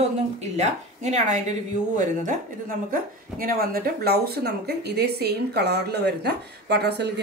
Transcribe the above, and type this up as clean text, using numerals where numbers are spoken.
ഒന്നും ഇല്ല. ഇങ്ങനെയാണ് അതിന്റെ ഒരു വ്യൂ വരുന്നത്. ഇത് നമുക്ക് ഇങ്ങനെ വന്നിട്ട് ബ്ലൗസ് നമുക്ക് ഇതേ സെയിം കളറിൽ വരുന്ന ബട്ടർ സിൽക്കിന്റെ.